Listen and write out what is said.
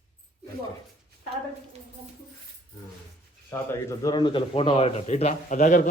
తాత ఇట్లా దూరం నుంచి ఫోటో వాడేటట్టు ఇట్లా ఆ దగ్గరకు.